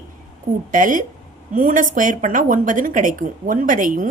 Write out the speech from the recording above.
கூட்டல் 3 ஸ்கொயர் பண்ணால் 9ன்னு கிடைக்கும். 9ஐயும்.